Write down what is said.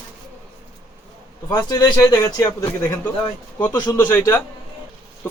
তো ফার্স্টে এই শাড়ি দেখাচ্ছি আপনাদেরকে, দেখেন তো কত সুন্দর শাড়িটা। তো।